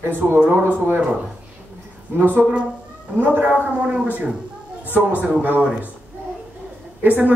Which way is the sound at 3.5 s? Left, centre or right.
Centre.